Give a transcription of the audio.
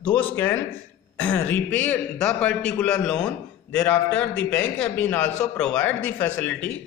Those can repay the particular loan. Thereafter, the bank have been also provide the facility.